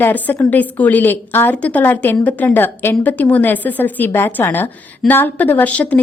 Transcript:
Higher secondary സ്കൂളിലെ 1982-83 SSLC ബാച്ചാണ് 40 വർഷത്തിന്.